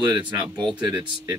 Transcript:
It's not bolted. It's